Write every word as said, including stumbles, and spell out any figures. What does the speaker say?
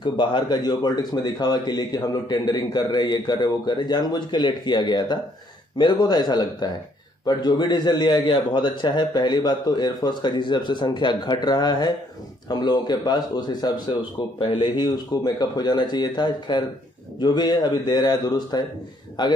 बाहर का जियोपॉलिटिक्स में दिखावा के लिए कि हम लोग टेंडरिंग कर रहे हैं, ये कर रहे हैं, वो कर रहे हैं, जानबूझ के लेट किया गया था, मेरे को तो ऐसा लगता है। बट जो भी डिसीजन लिया गया बहुत अच्छा है। पहली बात तो एयरफोर्स का जिस हिसाब से संख्या घट रहा है हम लोगों के पास, उस हिसाब से उसको पहले ही उसको मेकअप हो जाना चाहिए था। खैर जो भी है, अभी देर है दुरुस्त है। आगे।